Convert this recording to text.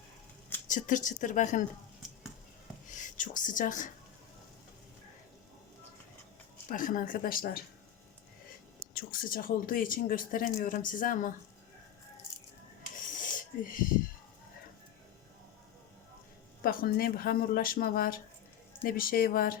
Çıtır çıtır bakın. Çok sıcak. Bakın arkadaşlar. Çok sıcak olduğu için gösteremiyorum size ama. Üf. Bakın ne hamurlaşma var, ne bir şey var.